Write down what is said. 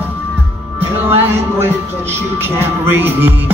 In a language that you can't read.